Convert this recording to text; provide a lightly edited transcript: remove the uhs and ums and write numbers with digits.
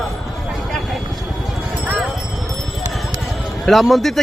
রাম মন্দির।